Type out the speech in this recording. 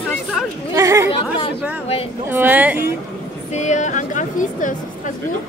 Un stage? Oui, ah, super. Ouais. Ouais. C'est un graphiste sur Strasbourg.